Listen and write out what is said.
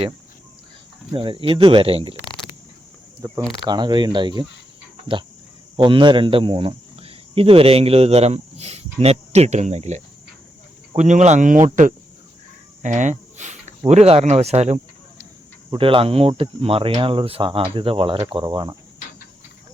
ഇതുവരെയെങ്കിലും ഇതിപ്പോൾ നിങ്ങൾക്ക് കാണാൻ കഴിയുണ്ടായിരിക്കും. ഇതാ 1 2 3 ഇതുവരെയെങ്കിലും ഒരു തരം നെറ്റ് ഇട്ടിരുന്നെങ്കിൽ കുഞ്ഞുങ്ങൾ അങ്ങോട്ട് ഒരു കാരണവശാലും കുട്ടികൾ അങ്ങോട്ട് മറിയാനുള്ളൊരു സാധ്യത വളരെ കുറവാണ്.